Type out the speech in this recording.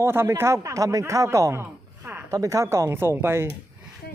ทำเป็นข้าวกล่อง ค่ะ ทำเป็นข้าวกล่องส่งไป